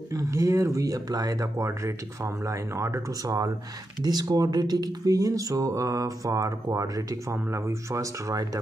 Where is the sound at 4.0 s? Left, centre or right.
Right.